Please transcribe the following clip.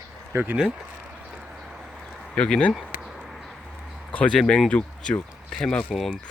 여기는 거제 맹종죽 테마공원.